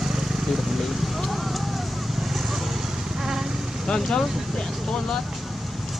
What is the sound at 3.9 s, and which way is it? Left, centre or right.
Speech, left.